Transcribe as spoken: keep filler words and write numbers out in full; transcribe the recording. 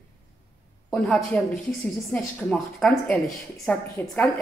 Und hat hier ein richtig süßes Nest gemacht. Ganz ehrlich, ich sag euch jetzt ganz